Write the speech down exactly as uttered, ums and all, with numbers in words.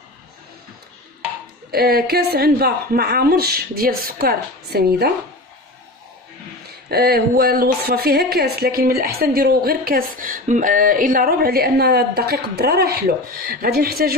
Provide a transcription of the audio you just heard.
آه كاس عنبة مع مرش ديال السكر سنيده. آه هو الوصفة فيها كاس، لكن من الأحسن نديرو غير كاس آه الا ربع، لأن الدقيق الذرة راه حلو. غادي نحتاجو.